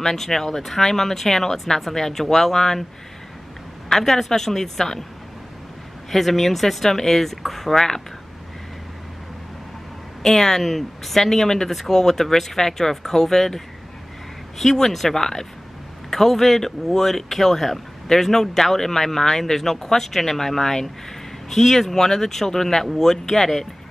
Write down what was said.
Mention it all the time on the channel. It's not something I dwell on. I've got a special needs son. His immune system is crap. And sending him into the school with the risk factor of COVID, he wouldn't survive. COVID would kill him. There's no doubt in my mind. There's no question in my mind. He is one of the children that would get it.